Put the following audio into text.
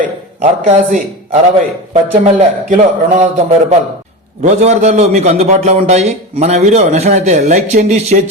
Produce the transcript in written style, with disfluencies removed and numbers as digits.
అర్కాసి 60, పచ్చమల్లె kilo 290 రూపాయలు. రోజువారీ ధరలు మీకు అందుబాటులో ఉంటాయి. మన వీడియో నచ్చినట్లయితే లైక్ చేయండి, షేర్.